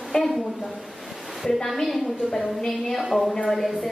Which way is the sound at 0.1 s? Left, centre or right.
Left.